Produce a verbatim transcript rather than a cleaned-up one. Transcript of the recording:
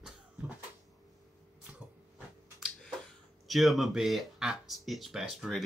German beer at its best, really.